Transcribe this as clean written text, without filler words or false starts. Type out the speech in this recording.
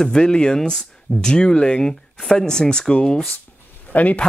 Civilians, dueling, fencing schools, any